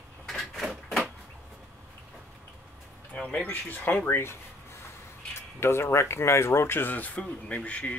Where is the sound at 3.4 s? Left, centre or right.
Left.